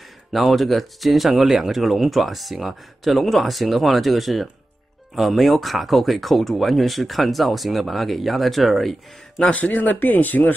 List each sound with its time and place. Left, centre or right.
0.3 s speech: centre
9.4 s speech: left